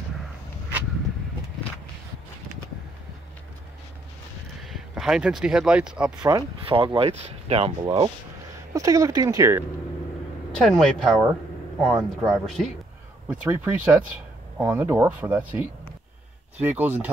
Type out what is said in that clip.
High intensity headlights up front, fog lights down below. Let's take a look at the interior. 10-way power on the driver's seat with 3 presets on the door for that seat. This vehicle is